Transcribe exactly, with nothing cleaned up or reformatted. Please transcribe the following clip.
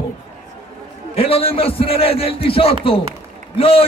E lo dimostrerete il diciotto. Noi